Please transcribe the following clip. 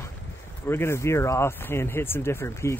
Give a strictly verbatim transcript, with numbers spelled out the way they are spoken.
We're gonna veer off and hit some different peaks.